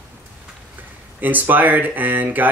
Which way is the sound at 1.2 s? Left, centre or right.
Right.